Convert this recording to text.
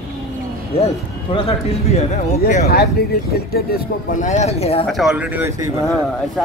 Yes. थोड़ा सा till भी है ना वो क्या? ये 5 डिग्री टिल्टेड इसको बनाया गया। अच्छा, ऑलरेडी वैसे ही बना। हाँ, ऐसा।